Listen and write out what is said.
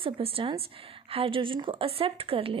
Substance hydrogen को accept कर ले।